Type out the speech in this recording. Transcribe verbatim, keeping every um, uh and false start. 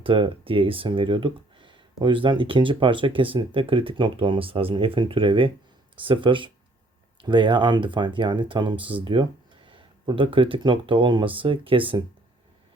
Diye isim veriyorduk. O yüzden ikinci parça kesinlikle kritik nokta olması lazım. F'in türevi sıfır veya undefined, yani tanımsız diyor. Burada kritik nokta olması kesin.